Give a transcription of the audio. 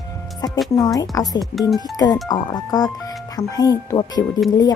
สักเล็กน้อยเอาเศษดินที่เกินออกแล้วก็ทำให้ตัวผิวดินเรียบ